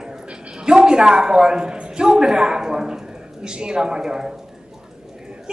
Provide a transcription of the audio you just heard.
Gyomrában is él a magyar.